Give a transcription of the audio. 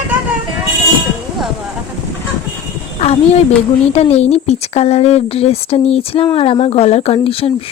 আমি ওই বেগুনিটা নেইনি, পিচ কালারের ড্রেসটা নিয়েছিলাম। আর আমার গলার কন্ডিশন।